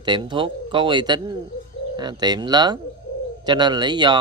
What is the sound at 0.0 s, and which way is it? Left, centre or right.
Speech, centre.